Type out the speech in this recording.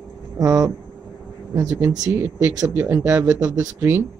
As you can see, it takes up your entire width of the screen.